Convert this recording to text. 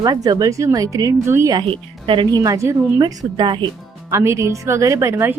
सर्वात जवळची मैत्रीण जुई आहे, कारण ही माझी रूममेट सुद्धा आहे. आम्ही रील्स वगैरे बनवायची.